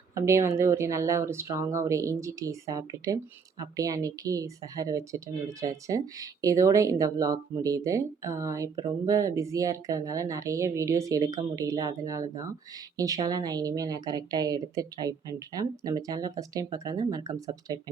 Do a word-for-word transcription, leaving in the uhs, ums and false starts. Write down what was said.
அப்படியே வந்து ஒரு நல்லா ஒரு ஸ்ட்ராங்காக ஒரு இஞ்சி டீ சாப்பிட்டுட்டு அப்படியே அன்றைக்கி சஹர் வச்சுட்டு முடிச்சாச்சு. இதோட இந்த விலாக் முடியுது. இப்போ ரொம்ப பிஸியாக இருக்கிறதுனால நிறைய வீடியோஸ் எடுக்க முடியல, அதனால தான். இன்ஷால்லா நான் இனிமேல் நான் கரெக்டாக எடுத்து ட்ரை பண்ணுறேன். நம்ம சேனலை ஃபஸ்ட் டைம் பார்க்குறதா மறக்காம சப்ஸ்கிரைப் பண்ணி.